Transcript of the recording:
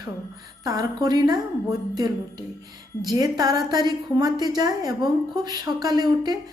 তার করি না বৈদ্য লুটে। যে তাড়াতাড়ি ঘুমাতে যায় এবং খুব সকালে উঠে।